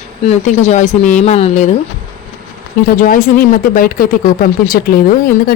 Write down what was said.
నేనైతే ఇంకా జాయ్సీని ఏమనలేదు. ఇంకా జాయ్సీని ఈ మధ్య బయటకైతే ఎక్కువ పంపించట్లేదు, ఎందుకంటే.